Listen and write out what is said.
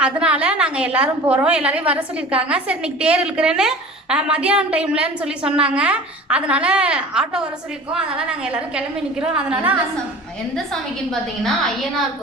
அதனால நாங்கள் எல்லாரும் போகிறோம். எல்லாரையும் வர சொல்லியிருக்காங்க. சரி, இன்னைக்கு தேர் இழுக்கிறேன்னு மதியானம் டைம்லன்னு சொல்லி சொன்னாங்க. அதனால ஆட்டோ வர சொல்லியிருக்கோம். அதனால நாங்கள் எல்லாரும் கிளம்பி நிற்கிறோம். அதனால எந்த சாமிக்குன்னு பார்த்தீங்கன்னா ஐயனார்.